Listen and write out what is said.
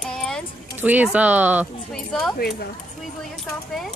And Tweezle. Tweezle. Tweezle. Tweezle yourself in.